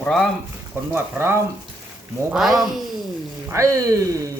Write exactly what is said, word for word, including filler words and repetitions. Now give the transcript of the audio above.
พร้อม คนนวดพร้อม หมูพร้อม ไป